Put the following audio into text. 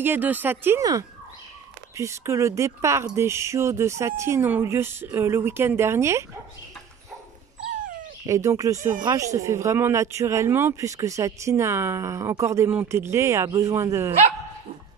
De Satine, puisque le départ des chiots de Satine ont eu lieu le week-end dernier. Et donc le sevrage se fait vraiment naturellement puisque Satine a encore des montées de lait et a besoin de